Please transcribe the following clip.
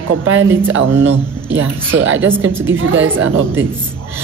Compile it, I'll know. Yeah, so I just came to give you guys an update.